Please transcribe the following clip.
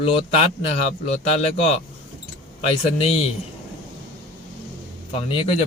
โลตัสนะครับโลตัสแล้วก็ ไปรษณีย์ ฝั่งนี้ก็จะ